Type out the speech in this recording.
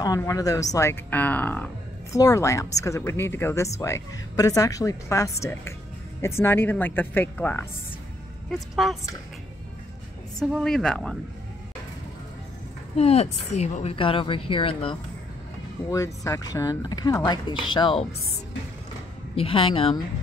On one of those like floor lamps, because it would need to go this way, but it's actually plastic. It's not even like the fake glass. It's plastic. So we'll leave that one. Let's see what we've got over here in the wood section. I kind of like these shelves. You hang them.